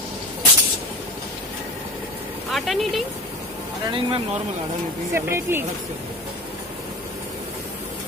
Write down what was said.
आटा kneading? आटा kneading ma'am normal आटा kneading separately. अलग से।